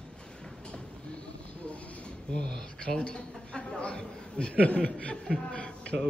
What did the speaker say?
Oh, kalt. Kalt.